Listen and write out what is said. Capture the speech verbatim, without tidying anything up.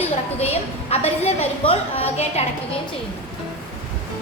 തുറക്കുകയും അപരിചിതർ വരുമ്പോൾ ഗേറ്റ് അടയ്ക്കുകയും ചെയ്യുന്നു.